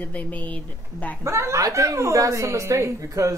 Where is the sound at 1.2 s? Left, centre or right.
Right.